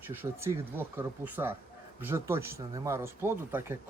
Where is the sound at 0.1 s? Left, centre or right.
Centre.